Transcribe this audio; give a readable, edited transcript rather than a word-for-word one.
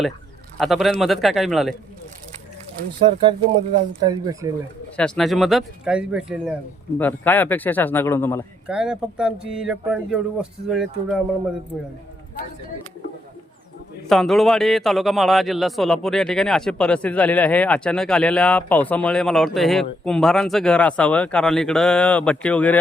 आतापर्यंत मदत काय काय मिळाले? आणि सरकारची मदत अजून काहीच भेटलेली नाही. शासनाची मदत? काहीच भेटलेली नाही अजून. बरं, काय अपेक्षा आहे शासनाकडून तुम्हाला? काय नाही, फक्त आमची इलेक्ट्रॉनिक जेवढी वस्तू जळले तेवढं आम्हाला मदत मिळाली. तांदूळवाडी, तालुका माढा, जिल्हा सोलापूर या ठिकाणी अशी परिस्थिती झालेली आहे. अचानक आलेल्या पावसामुळे मला वाटतं हे कुंभारांचं घर असावं, कारण इकडं भट्टी वगैरे.